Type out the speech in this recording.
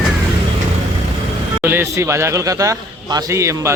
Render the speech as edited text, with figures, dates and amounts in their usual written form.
চলে এসেছি বাজার কলকাতা, পাশেই।